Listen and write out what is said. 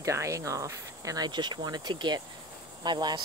Dying off, and I just wanted to get my last